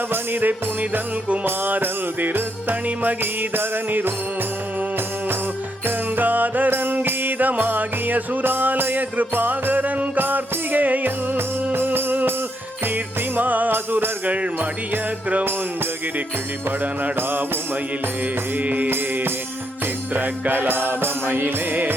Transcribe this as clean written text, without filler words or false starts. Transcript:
வனிதை புனிதன் குமாரன் திருத்தணி மகீதரனிரும் கங்காதரன் கீதமாகிய சுராலய கிருபாகரன் கார்த்திகேயன் கீர்த்தி மாசுரர்கள் மடிய கிரவுஞ்சகிரி கிளிபட நடாவுமயிலே சித்திர கலாபமயிலே.